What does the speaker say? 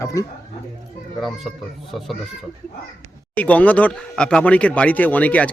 আপনি? গ্রাম সদস্য। এই গঙ্গাধর প্রামাণিকের বাড়িতে অনেকে আজ।